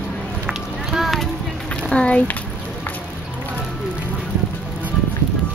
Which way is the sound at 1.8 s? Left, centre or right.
Centre.